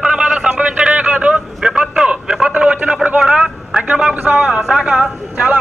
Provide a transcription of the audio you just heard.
ప్రమాదాలు సంభవించడమే కాదు, విపత్తులు వచ్చినప్పుడు కూడా అగ్నిమాపక శాఖ చాలా.